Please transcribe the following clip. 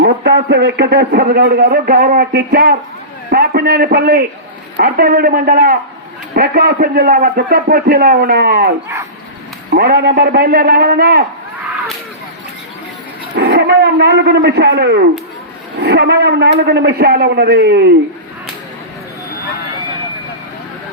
ముత్తాసు వెంకటేశ్వర గౌడ్ గారు, గౌరవ టీచర్, పాపినేనిపల్లి, అర్ధవీడు మండల, ప్రకాశం జిల్లా వద్ద పోటీలో ఉన్నాయి. మూడో నెంబర్ బయలుదేరి రావాలన్నా. సమయం 4 నిమిషాలు. సమయం 4 నిమిషాలు ఉన్నది.